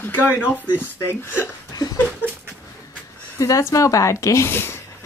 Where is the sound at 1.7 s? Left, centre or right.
Left.